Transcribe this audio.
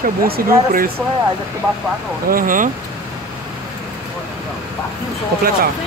É bom subir o preço. R$ 5, é porque baixou agora. Aham. Completar.